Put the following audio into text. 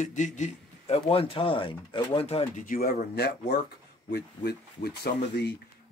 At one time, did you ever network with some of the